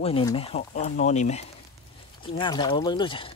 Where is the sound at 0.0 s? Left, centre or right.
Centre.